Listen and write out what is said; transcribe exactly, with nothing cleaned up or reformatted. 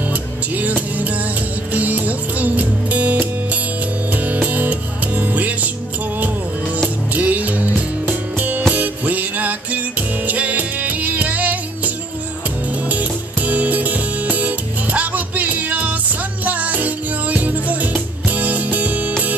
Till then I'd be a fool, wishing for the day when I could change the world. I will be your sunlight in your universe.